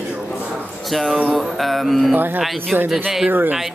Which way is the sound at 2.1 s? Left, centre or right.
Right.